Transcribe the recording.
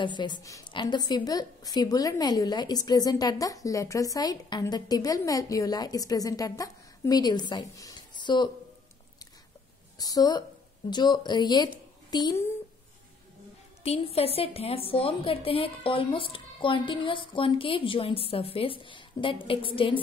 Surface, and the fibular malleoli is present at the lateral side and the tibial malleoli is present at the medial side. So जो ये तीन facet हैं form करते हैं एक almost continuous concave joint surface that extends.